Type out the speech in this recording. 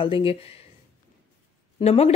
देंगे। नमक।